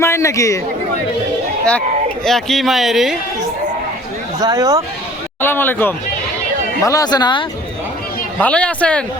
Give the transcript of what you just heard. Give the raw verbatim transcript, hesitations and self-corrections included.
মায়ের নাকি? এক একই মায়েরই। যাই হোক, আসসালামু আলাইকুম, ভালো আছেন? হ্যাঁ, ভালোই আছেন।